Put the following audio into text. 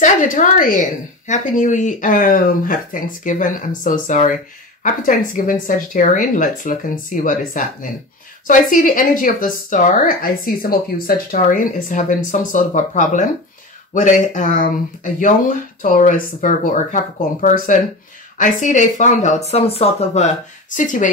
Sagittarian, Happy New Year, Happy Thanksgiving. I'm so sorry. Happy Thanksgiving, Sagittarian. Let's look and see what is happening. So I see the energy of the star. I see some of you Sagittarian is having some sort of a problem with a young Taurus, Virgo, or Capricorn person. I see they found out some sort of a situation.